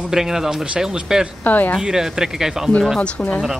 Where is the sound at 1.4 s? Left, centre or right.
Left.